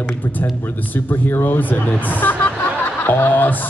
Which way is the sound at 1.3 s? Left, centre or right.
Left.